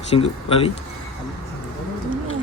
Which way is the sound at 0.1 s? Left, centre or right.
Centre.